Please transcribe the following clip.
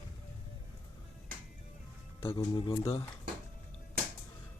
Tak on wygląda.